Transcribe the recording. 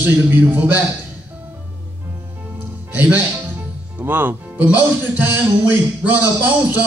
See the beautiful valley. Amen. Come on. But most of the time when we run up on something,